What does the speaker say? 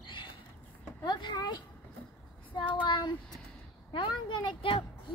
Okay, so now I'm gonna go.